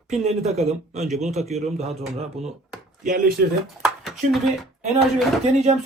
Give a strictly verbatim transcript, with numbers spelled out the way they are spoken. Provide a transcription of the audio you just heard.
Pinlerini takalım. Önce bunu takıyorum. Daha sonra bunu yerleştirdim. Şimdi bir enerji verip deneyeceğim.